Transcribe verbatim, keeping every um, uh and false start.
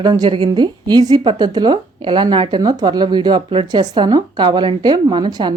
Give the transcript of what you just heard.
జరిగింది. ఈజీ పద్ధతిలో ఎలా నాటానో త్వరలో వీడియో అప్లోడ్ చేస్తాను. కావాలంటే మన ఛానల్.